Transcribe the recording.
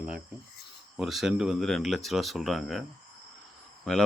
ஒரு சென்ட் வந்து 2 லட்ச ரூபா சொல்கிறாங்க. விலை.